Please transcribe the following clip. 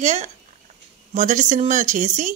మొదటి సినిమా చేసి.